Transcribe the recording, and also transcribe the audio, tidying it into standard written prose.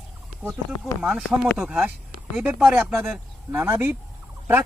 কতটুকু মানসম্মত ঘাস, এই ব্যাপারে আপনাদের নানাবিধ।